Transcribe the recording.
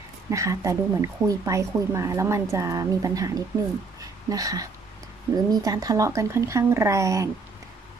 นะคะ แต่ดูเหมือนคุยไปคุยมาแล้วมันจะมีปัญหานิดนึงนะคะ หรือมีการทะเลาะกันค่อนข้างแรง